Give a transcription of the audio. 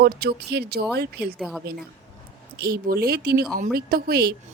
ওর চোখের জল ফেলতে হবে না। এই বলে তিনি অমৃত হয়ে।